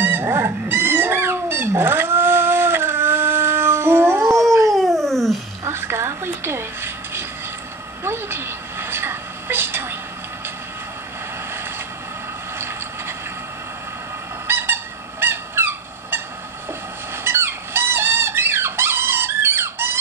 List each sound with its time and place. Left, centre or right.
0.0 s cat: right
4.6 s dog: centre
5.7 s a sound: right
14.5 s honk: right
17.2 s squeak: right